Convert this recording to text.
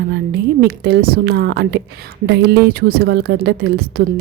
అండి. మీకు తెలుసు, నా అంటే డైలీ చూసే వాళ్ళకంటే తెలుస్తుంది.